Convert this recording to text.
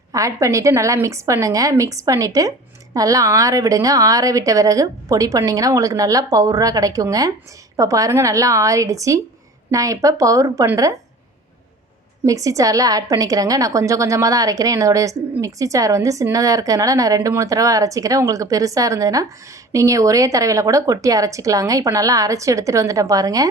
Add பண்ணிவிட்டு நல்லா mix பண்ணுங்கள். மிக்ஸ் பண்ணிவிட்டு நல்லா ஆற விடுங்க. ஆற விட்ட பிறகு பொடி பண்ணிங்கன்னா உங்களுக்கு நல்லா பவுடராக கிடைக்குங்க. இப்போ பாருங்கள், நல்லா ஆறிடுச்சு. நான் இப்போ பவுட்ரு பண்ணுற மிக்ஸி ஜாரில் ஆட் பண்ணிக்கிறேங்க. நான் கொஞ்சம் கொஞ்சமாக தான் அரைக்கிறேன். என்னுடைய மிக்ஸி ஜார் வந்து சின்னதாக இருக்கிறதுனால நான் 2-3 தடவை அரைச்சிக்கிறேன். உங்களுக்கு பெருசாக இருந்ததுன்னா நீங்கள் ஒரே தடவையில் கூட கொட்டி அரைச்சிக்கலாங்க. இப்போ நல்லா அரைச்சி எடுத்துகிட்டு வந்துட்டேன் பாருங்கள்.